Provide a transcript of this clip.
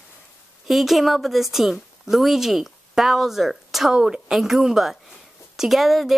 He came up with this team: Luigi, Bowser, Toad, and Goomba. Together they